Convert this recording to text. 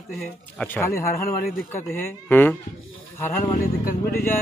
है। अच्छा। खाली हरहन वाली दिक्कत है। हरहन वाली दिक्कत मिट जाए।